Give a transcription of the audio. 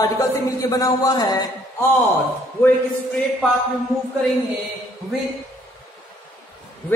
Particle से मिलकर बना हुआ है और वो एक स्ट्रेट पाथ में मूव करेंगे विथ।